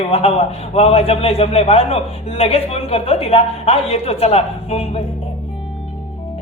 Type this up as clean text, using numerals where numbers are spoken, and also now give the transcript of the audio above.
वा वा वा वा, जमलंय जमलंय. बाळांनो, लगेच फोन करतो तिला. हा, येतो, चला मुंबई.